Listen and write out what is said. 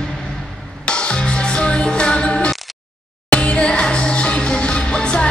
所以他们你的爱是欺骗，我在。